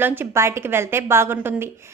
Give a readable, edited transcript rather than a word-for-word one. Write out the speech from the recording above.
లోంచి బయటికి వెళ్తే బాగుంటుంది.